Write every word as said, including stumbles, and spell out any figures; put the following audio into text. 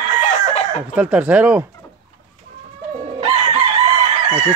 Aquí está el tercero. Aquí.